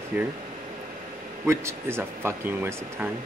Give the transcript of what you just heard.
Here, which is a fucking waste of time.